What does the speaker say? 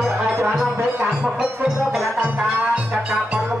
ច្រើនណាស់ពេលការមកគុកសិនទៅកន្លែងតាមការចាត់ការប៉ុន។